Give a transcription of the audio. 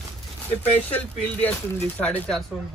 ये स्पेशल पील दिया चुनरी 450।